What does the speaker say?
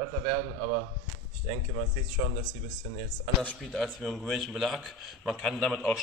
Besser werden, aber ich denke, man sieht schon, dass sie ein bisschen jetzt anders spielt als mit dem gewöhnlichen Belag. Man kann damit auch